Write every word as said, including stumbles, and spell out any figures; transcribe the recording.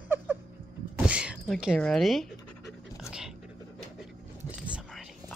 Okay, ready? Okay. Some ready.